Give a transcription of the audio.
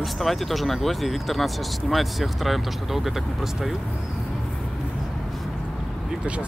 Вставайте тоже на гвозди. Виктор нас сейчас снимает всех втроем, то что долго так не простою. Виктор сейчас.